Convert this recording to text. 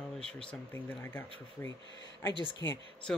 for something that I got for free. I just can't. So